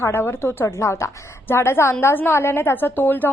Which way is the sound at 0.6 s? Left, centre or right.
Left.